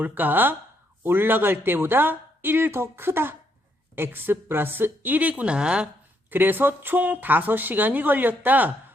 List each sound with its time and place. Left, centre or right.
0.0 s speech: right
5.3 s speech: centre
6.3 s speech: right